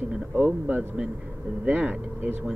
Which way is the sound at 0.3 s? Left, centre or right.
Right.